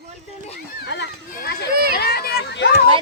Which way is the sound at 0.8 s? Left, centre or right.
Left.